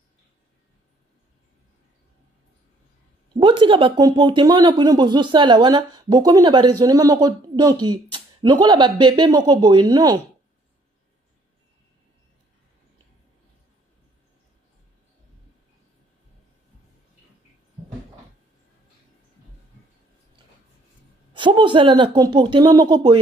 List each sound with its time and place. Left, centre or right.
3.3 s speech: centre
21.3 s speech: centre